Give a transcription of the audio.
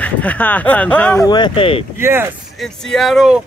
No way. Yes, in Seattle.